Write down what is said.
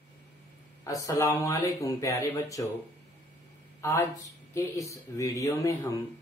अस्सलामुअलैकुम प्यारे बच्चों, आज के इस वीडियो में हम।